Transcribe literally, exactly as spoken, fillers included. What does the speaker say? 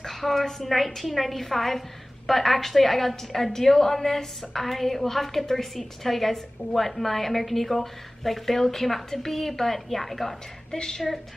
Cost nineteen ninety-five, but actually I got a deal on this. I will have to get the receipt to tell you guys what my American Eagle like bill came out to be, but yeah, I got this shirt.